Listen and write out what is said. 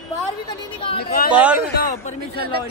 बाहर भी तो नहीं निकाल रहे थे। बाहर परमिशन लो।